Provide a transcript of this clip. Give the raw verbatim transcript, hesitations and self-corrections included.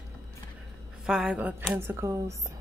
Five of Pentacles.